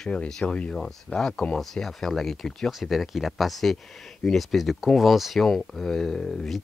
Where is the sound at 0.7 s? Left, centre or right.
Centre.